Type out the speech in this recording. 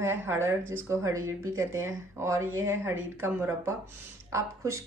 है हड़ड़, जिसको हड़ीर भी कहते हैं, और ये है हड़ीर का मुरब्बा। आप खुश्क।